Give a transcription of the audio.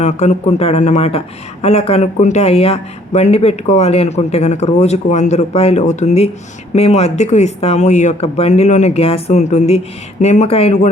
కనుక్కుంటాడన్నమాట. అలా కనుక్కుంటే, అయ్యా బండి పెట్టుకోవాలి అనుకుంటే కనుక రోజుకు 100 రూపాయలు అవుతుంది, మేము అద్దెకు ఇస్తాము, ఈ యొక్క బండిలోనే గ్యాస్ ఉంటుంది, నిమ్మకాయలు కూడా.